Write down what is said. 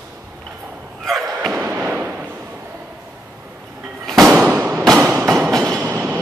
(no speech)